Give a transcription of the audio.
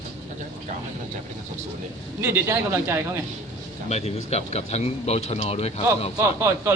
ถ้าจะกล่าวให้กำลังใจพนักงานสอบสวนเนี่ย นี่เดี๋ยวจะให้กำลังใจเขาไง หมายถึงกับทั้งบชนด้วยครับ ก็